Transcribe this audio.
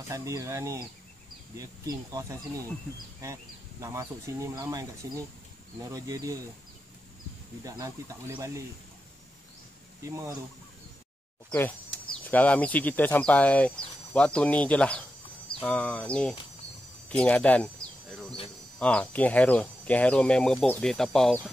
Kawasan dia lah ni. Dia king kawasan sini. Nak masuk sini melamai kat sini, kena roger dia. Tidak nanti tak boleh balik. Terima tu. Okey. Sekarang misi kita sampai waktu ni je lah. Ha, ni King Adan. Ha, King Hero. King Hero main merbuk dia tapau.